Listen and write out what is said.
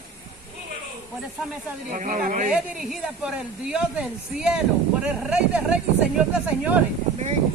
Por esa mesa directiva que es dirigida por el Dios del cielo, por el Rey de Reyes y Señor de Señores.